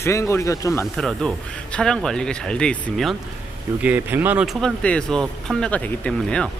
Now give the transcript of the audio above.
주행거리가 좀 많더라도 차량 관리가 잘 돼 있으면 이게 100만원 초반대에서 판매가 되기 때문에요.